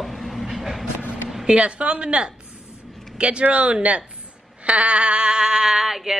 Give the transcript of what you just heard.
He has found the nuts. Get your own nuts. Get